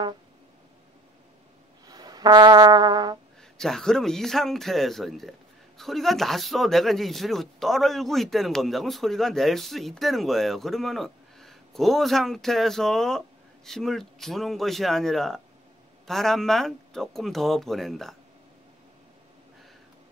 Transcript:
자, 그러면 이 상태에서 이제 소리가 났어. 내가 이제 입술이 떨고 있다는 겁니다. 그럼 소리가 낼 수 있다는 거예요. 그러면은 그 상태에서 힘을 주는 것이 아니라 바람만 조금 더 보낸다.